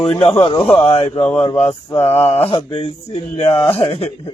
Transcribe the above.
আমার ওয়াইফ, আমার বাচ্চা দেই চিল্লায়।